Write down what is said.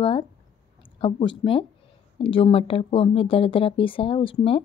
बाद अब उसमें जो मटर को हमने दरदरा पीसा है उसमें।